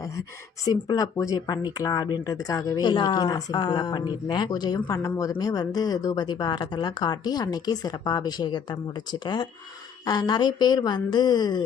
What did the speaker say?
சிம்பிளாக பூஜை பண்ணிக்கலாம் அப்படின்றதுக்காகவே இன்றைக்கி நான் சிம்பிளாக பண்ணியிருந்தேன். பூஜையும் பண்ணும் போதுமே வந்து தூபதீப ஆராதனைலாம் காட்டி அன்றைக்கி சிறப்பாக அபிஷேகத்தை முடிச்சிட்டேன். நிறைய பேர் வந்து.